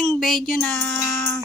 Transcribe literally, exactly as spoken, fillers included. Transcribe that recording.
Video na.